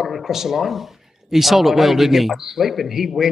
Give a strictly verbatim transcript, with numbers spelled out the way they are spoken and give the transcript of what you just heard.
It across the line. He sold it well, didn't he? Sleep, and he went.